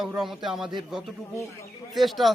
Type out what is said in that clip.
রহমতে আমাদের যতটুকু চেষ্টা।